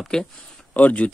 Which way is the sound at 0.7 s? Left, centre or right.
Left.